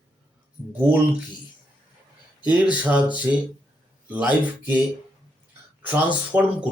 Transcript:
গোল কি, এর সাহায্যে লাইফকে ট্রান্সফর্ম।